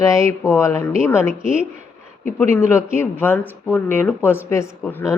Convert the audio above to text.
అయిపోవాలండి మనకి. ఇప్పుడు ఇందులోకి 1 స్పూన్ నేను పసుపు వేసుకుంటున్నాను.